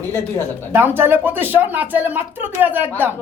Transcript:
নিলে 2000 টাকা। দাম চাইলে 2500, না চাইলে মাত্র 2000 একদম।